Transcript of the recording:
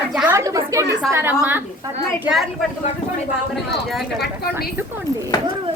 Gold biscuit ఇస్తారమ్మా. పట్టుకోండి. పట్టుకోండి.